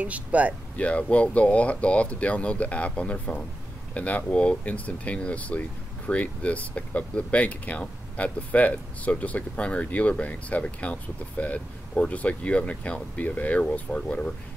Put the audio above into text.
But Yeah, well, they'll have to download the app on their phone, and that will instantaneously create this bank account at the Fed. So just like the primary dealer banks have accounts with the Fed, or just like you have an account with B of A or Wells Fargo, whatever,